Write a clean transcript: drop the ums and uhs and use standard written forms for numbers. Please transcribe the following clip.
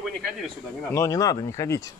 Вы не ходили сюда, не надо. Но не надо, не ходить.